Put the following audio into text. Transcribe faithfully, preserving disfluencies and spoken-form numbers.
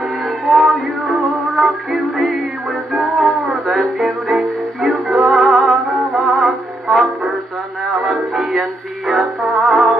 For you're a cutie with more than beauty. You've got a lot of personality and a thousand.